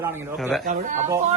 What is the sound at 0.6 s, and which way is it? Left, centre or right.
Speech, right.